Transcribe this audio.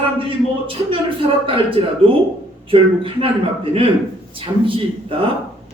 사람들이 뭐 천년을 살았다 할지라도 결국 하나님 앞에는 잠시 있다.